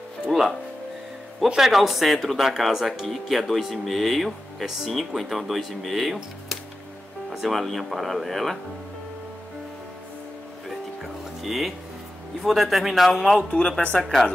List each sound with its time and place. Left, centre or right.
0.3 s music: centre
1.6 s speech: centre
7.2 s speech: centre
11.4 s speech: centre
13.5 s speech: left